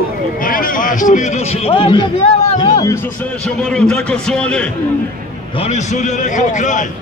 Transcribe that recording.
A idemo, što nije došlo do borbe. Idemo i sa sljedećom borbom, tako su oni. Glavni sudija rekao kraj.